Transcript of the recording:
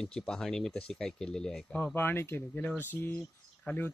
यांची पाहणी मी तशी काय केलेली आहे का? हो, पाहणी केली. गेल्या वर्षी खाली.